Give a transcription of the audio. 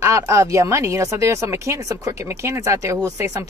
Out of your money. You know, so there's some mechanics, some crooked mechanics out there who will say something.